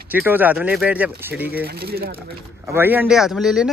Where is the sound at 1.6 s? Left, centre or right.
Right.